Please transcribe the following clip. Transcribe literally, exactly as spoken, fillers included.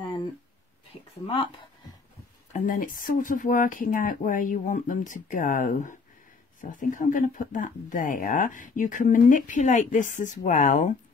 Then pick them up, and then it's sort of working out where you want them to go. So I think I'm going to put that there. You can manipulate this as well.